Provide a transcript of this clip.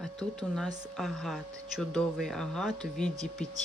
А тут у нас агат, чудовий агат у виді.